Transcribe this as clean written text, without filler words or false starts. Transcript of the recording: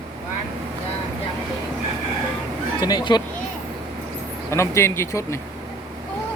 ชนิดชุด ขนมจีนกี่ชุดนี่